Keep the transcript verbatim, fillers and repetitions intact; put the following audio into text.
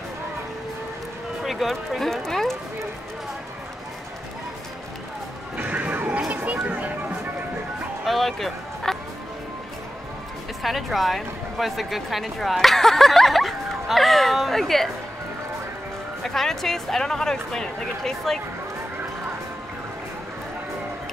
Pretty good, pretty good. Mm-hmm. I can see through it. I like it. It's kind of dry, but it's a good kind of dry. um, Okay. I kind of taste, I don't know how to explain it. Like, it tastes like